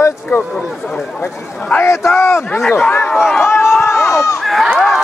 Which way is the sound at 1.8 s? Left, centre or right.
Left.